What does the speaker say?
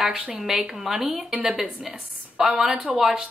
Actually make money in the business. I wanted to watch